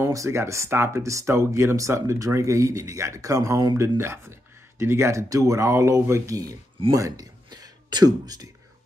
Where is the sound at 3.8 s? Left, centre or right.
Right.